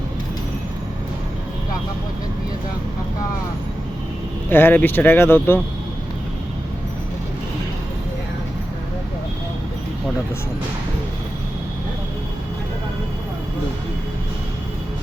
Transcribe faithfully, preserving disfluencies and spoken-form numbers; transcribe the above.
টাকা পয়সা দিয়ে যান কাকা। হ্যাঁ, বিশটা টাকা দাও তো। কটা তো সব।